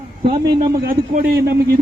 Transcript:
ಸ್ವಾಮಿ ನಮ್ಗೆ ಅದು ಕೊಡಿ, ನಮ್ಗೆ ಇದು.